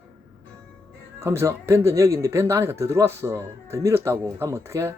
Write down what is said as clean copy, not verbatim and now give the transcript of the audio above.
그러면서 밴드는 여기인데 밴드 안에가 더 들어왔어. 더 밀었다고. 그러면 어떻게?